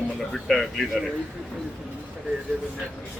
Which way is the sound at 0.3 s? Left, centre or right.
Centre.